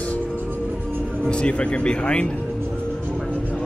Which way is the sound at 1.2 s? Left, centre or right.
Centre.